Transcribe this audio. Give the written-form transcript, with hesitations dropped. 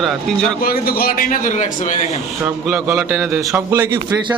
তিন জোড়া। সবগুলো কিন্তু গলাটাই না ধরে রাখছে ভাই, দেখেন। সবগুলা গলা টেনে দেয়। সবগুলাই কি ফ্রেশ?